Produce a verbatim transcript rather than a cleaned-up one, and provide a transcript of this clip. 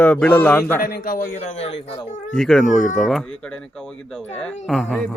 ಬೀಳಲ್ಲ ಅಂತ. ಈ ಕಡೆ ನಿಂಕ ಹೋಗಿರೋವೆ ಹೇಳಿ ಸರ್ ಅವು. ಈ ಕಡೆಯಿಂದ ಹೋಗಿರ್ತಾವ? ಈ ಕಡೆ ನಿಂಕ ಹೋಗಿದ್ದಾವೆ. ಹಾಂ ಹಾಂ.